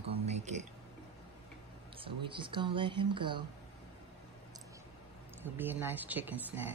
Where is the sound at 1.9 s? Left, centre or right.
Centre.